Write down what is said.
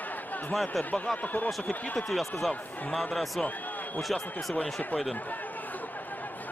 Знаєте, багато хороших епітетів, я сказав, на адресу учасників сьогоднішнього поєдинку.